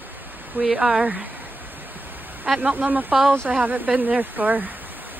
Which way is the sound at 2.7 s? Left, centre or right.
Right.